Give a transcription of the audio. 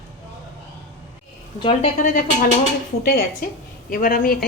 জলটা এখানে দেখো ভালোভাবে ফুটে গেছে। এবার আমি এখানে